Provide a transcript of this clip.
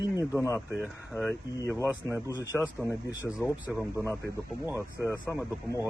Донати і, власне, дуже часто найбільше за обсягом донати і допомога — це саме допомога.